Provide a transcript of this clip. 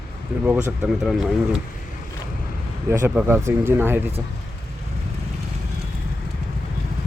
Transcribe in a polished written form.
तुम्ही बघू शकता मित्रांनो, इंजिन अशा प्रकारचं इंजिन आहे तिचं.